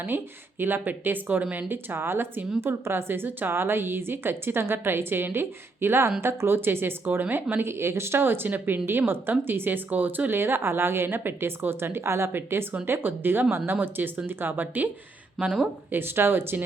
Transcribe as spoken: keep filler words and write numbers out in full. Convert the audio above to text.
ఇలా పెట్టేసుకోవడమే అండి. చాలా సింపుల్ ప్రాసెస్, చాలా ఈజీ, ఖచ్చితంగా ట్రై చేయండి. ఇలా అంతా క్లోజ్ చేసేసుకోవడమే. మనకి ఎక్స్ట్రా వచ్చిన పిండి మొత్తం తీసేసుకోవచ్చు, లేదా అలాగైనా పెట్టేసుకోవచ్చు అండి. అలా పెట్టేసుకుంటే కొద్దిగా మందం వచ్చేస్తుంది కాబట్టి మనము ఎక్స్ట్రా వచ్చిన.